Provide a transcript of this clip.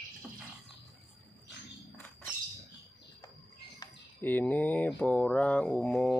Ini porang umur.